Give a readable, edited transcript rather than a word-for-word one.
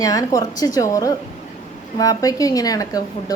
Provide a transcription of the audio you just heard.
ഞാൻ കുറച്ച് ചോറ്, വാപ്പയ്ക്കും ഇങ്ങനെ കണക്ക് ഫുഡ്.